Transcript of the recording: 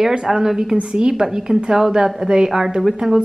I don't know if you can see, but you can tell that they are the rectangles.